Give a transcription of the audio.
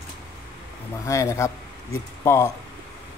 เอามาให้นะครับวิดปอ